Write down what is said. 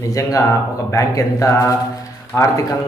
నిజంగా ఒక బ్యాంక్ ఎంత ఆర్థికంగా.